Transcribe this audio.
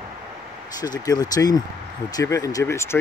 This is the guillotine, the gibbet in Gibbet Street.